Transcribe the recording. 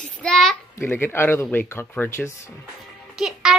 Dile, get out of the way, cockroaches. Get out.